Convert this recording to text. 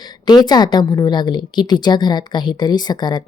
तेच आता म्हणू लागले की तिच्या घरात काहीतरी सकारात्मक.